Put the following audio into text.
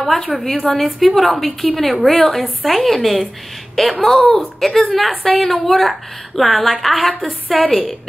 Watch reviews on this. People don't be keeping it real and saying this. It moves. It does not stay in the water line. Like, I have to set it.